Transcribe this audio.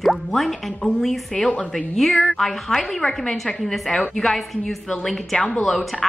Their one and only sale of the year. I highly recommend checking this out. You guys can use the link down below to